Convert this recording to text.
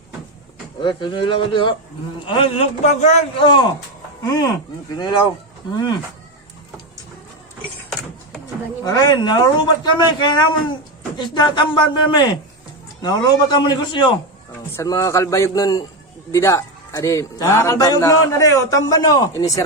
Eh, kinilaw adi, oh. Ay, nagbagal, oh. Kinilaw. Aray, narubat kami, kay namon isda tamban kami. Narubat amon negosyo. Oh, sa mga Calbayognon dida, adi, sa Calbayognon, adi, oh, tamban, oh. Ini sira.